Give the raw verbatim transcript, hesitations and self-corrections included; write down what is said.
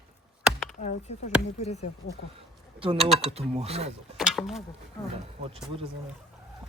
А це теж не вирізав око. То не око, то мозок. Мозок. А то мозок. А. Да. Очі вирізані.